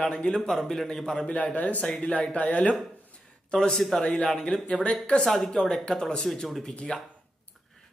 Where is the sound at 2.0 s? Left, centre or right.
Left.